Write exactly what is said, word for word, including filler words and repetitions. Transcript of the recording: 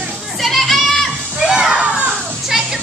Set it up. Check your.